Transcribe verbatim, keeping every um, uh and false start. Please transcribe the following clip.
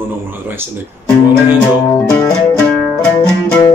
No, no, we're not right.